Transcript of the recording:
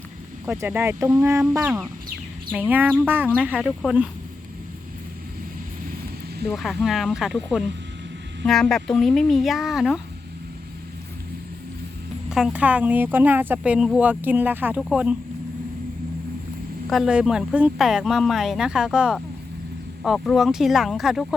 ก็จะได้ตรงงามบ้าง ไม่งามบ้างนะคะ ทุกคน ดูค่ะงามค่ะทุกคน งามแบบตรงนี้ไม่มีหญ้าเนาะ ข้างๆนี้ก็น่าจะเป็นวัวกินละค่ะทุกคน ก็เลยเหมือนเพิ่งแตกมาใหม่นะคะ ก็ ออกรวงทีหลังค่ะทุกคน